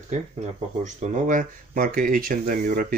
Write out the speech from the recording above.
У меня похоже, что новая марка H&M, европейская.